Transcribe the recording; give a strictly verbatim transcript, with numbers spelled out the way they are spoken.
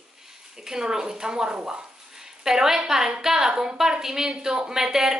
Es que no lo está muy arrugado. Pero es para en cada compartimento meter